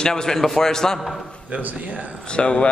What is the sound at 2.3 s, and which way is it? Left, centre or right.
Speech, left.